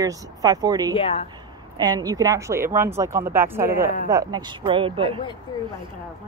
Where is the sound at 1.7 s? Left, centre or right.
Centre.